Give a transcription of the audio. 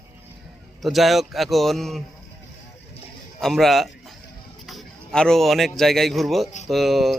তো যাই হোক, এখন আমরা আরও অনেক জায়গায় ঘুরবো। তো।